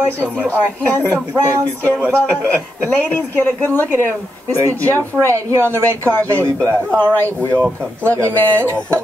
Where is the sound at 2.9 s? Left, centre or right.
Left.